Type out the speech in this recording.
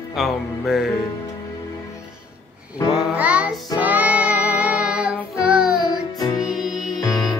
Amen. Wasafoti.